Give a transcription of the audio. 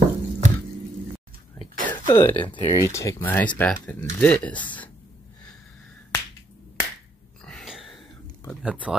I could, in theory, take my ice bath in this, but that's